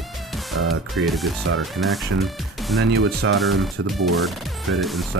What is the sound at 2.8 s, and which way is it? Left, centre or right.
Speech, right.